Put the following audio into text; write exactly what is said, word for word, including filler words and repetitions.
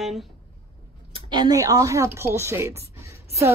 And they all have pull shades. So